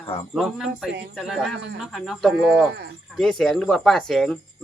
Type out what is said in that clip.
ครับ เนาะ ลองนำไปพิจารณาเบิ่งเนาะค่ะเนาะ ต้องรอเจ๊แสงหรือว่าป้าแสง